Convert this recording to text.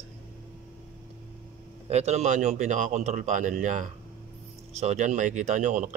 Ito naman yung pinaka-control panel niya. So dyan makikita nyo kung